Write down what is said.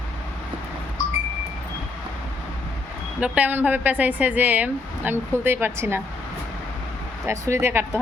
লোকটা এমনভাবে পেঁচাইছে যে আমি খুলতেই পারছি না, তাই ছুরি দিয়ে কাটতে।